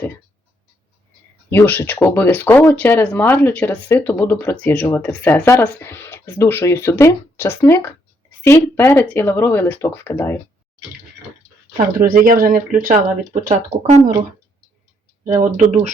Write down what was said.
Юшечку обов'язково через марлю, через сито буду проціджувати. Все. Зараз здушую сюди часник, сіль, перець і лавровий листок вкидаю. Так, друзі, я вже не включала від початку камеру, вже от додушую.